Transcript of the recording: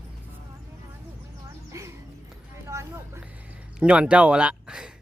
ไม่ร้อนลูก ย้อนเจ้าละ